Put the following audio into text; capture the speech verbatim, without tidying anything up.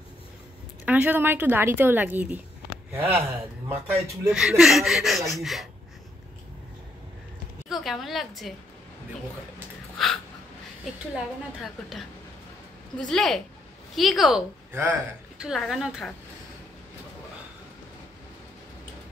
আমার সাথে তোমার একটু দাড়িতেও লাগিয়ে দিই। হ্যাঁ হ্যাঁ, মাথায় চুলে ফুলে সারা জায়গায় লাগিয়ে দাও। গো কেমন লাগছে? একটু লাগানো থাক ওটা, বুঝলে কি গো? হ্যাঁ একটু লাগানো থাক।